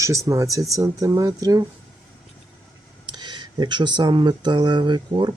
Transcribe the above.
16 см. Якщо сам металевий корпус,